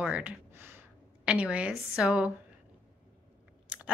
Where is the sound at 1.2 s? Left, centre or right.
Centre.